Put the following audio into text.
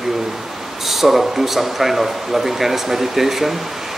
You sort of do some kind of loving kindness meditation.